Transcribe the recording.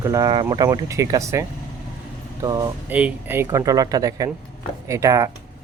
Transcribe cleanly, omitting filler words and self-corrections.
এগুলা মোটামুটি ঠিক আছে। তো এই কন্ট্রোলারটা দেখেন, এটা।